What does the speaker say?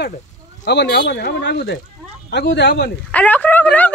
ହବନି, ହବନି, ହବନି, ଆଗକୁ ଦେ, ଆଗକୁ ଦେ, ହବନି। ରଖ, ରଖ, ରଖ।